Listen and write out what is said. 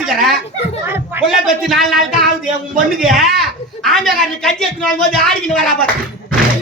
புள்ள பெத்து 4 நாள் தான் ஆகுது உன் பொண்ணுக்கு. ஆம்பியாக்காரன் கஞ்சி எடுத்துன்னு வரும்போது ஆடிக்கின்னு வரா பாரு.